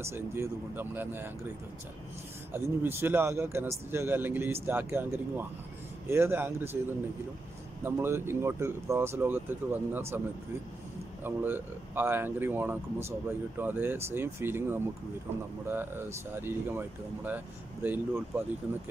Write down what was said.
Send ചെയ്തുകൊണ്ട് നമ്മളെ anchor ചെയ്ത് വെച്ചാൽ അതിന് വിഷ്വലാകാം, കനസ്തറ്റിക് ആകാം, അല്ലെങ്കിൽ ഈ സ്റ്റാക്ക് ആങ്കറിങ്ങും ആകാം. ഏത് ആങ്കർ ചെയ്തിട്ടുണ്ടെങ്കിലും നമ്മൾ ഇങ്ങോട്ട് പ്രവാസ ലോകത്തേക്ക് വന്ന സമയത്ത് നമ്മൾ ആ ആങ്കറിങ് ഓണാക്കുമ്പോൾ സ്വാഭാവികമായിട്ടും അതേ സെയിം ഫീലിംഗ് നമുക്ക് വരും. നമ്മുടെ ശാരീരികമായിട്ട് നമ്മുടെ ബ്രെയിനിൽ ഉൽപ്പാദിപ്പിക്കുന്ന.